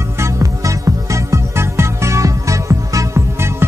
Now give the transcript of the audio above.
(no speech)